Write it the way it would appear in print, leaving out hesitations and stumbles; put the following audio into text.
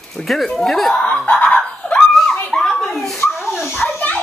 Get it, get it. Wait, grab him, grab him.